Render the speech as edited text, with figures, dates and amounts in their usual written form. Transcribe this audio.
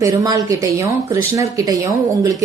பெருமாள் கிட்டையும் கிருஷ்ணர் கிட்டையும் உங்களுக்கு